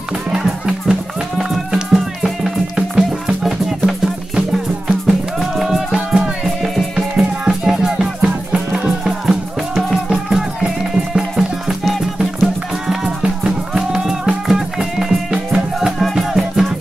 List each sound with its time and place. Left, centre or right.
0.3 s music: centre
16.2 s music: centre